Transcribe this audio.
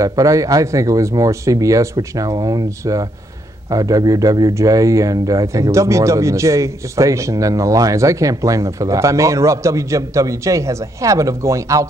But I think it was more CBS, which now owns WWJ, and I think it was more than the station than the Lions. I can't blame them for that. If I may interrupt, WWJ has a habit of going out.